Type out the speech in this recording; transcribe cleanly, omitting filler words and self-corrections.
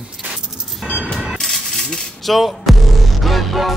Ciao.